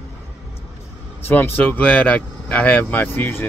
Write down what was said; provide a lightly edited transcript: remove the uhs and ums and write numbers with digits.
So I'm so glad I have my Fusion.